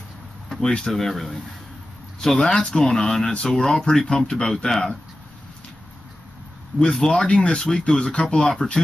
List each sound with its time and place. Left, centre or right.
0.5 s speech: centre
6.9 s speech: centre